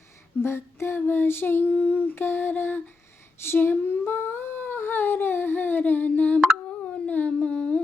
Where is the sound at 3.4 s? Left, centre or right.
Left.